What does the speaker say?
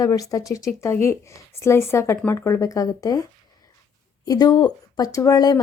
ಬಿಡಿಸ್ತಾ ಚಿಕ್ಕ ಚಿಕ್ಕದಾಗಿ ಸ್ಲೈಸಾಗಿ ಕಟ್ ಮಾಡ್ಕೊಳ್ಬೇಕಾಗುತ್ತೆ. ಇದು ಪಚ್ಚಬಾಳೆ.